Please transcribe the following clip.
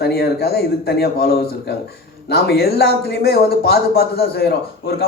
தனியாக இருக்காங்க, இதுக்கு தனியாக ஃபாலோவர்ஸ் இருக்காங்க. நாம் எல்லாத்துலேயுமே வந்து பார்த்து பார்த்து தான் செய்கிறோம். ஒரு.